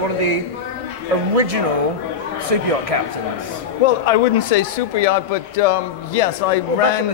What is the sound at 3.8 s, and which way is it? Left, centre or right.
A man's voice, left.